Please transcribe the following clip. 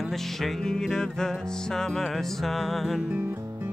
In the shade of the summer sun.